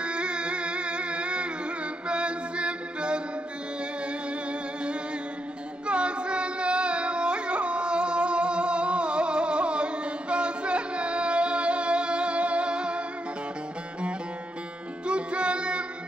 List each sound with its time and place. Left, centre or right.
0.0 s music: right
5.9 s carnatic music: right
10.3 s music: right
15.0 s music: right